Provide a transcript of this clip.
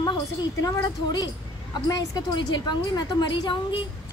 हो सके इतना बड़ा थोड़ी, अब मैं इसका थोड़ी झेल पाऊंगी, मैं तो मर ही जाऊंगी।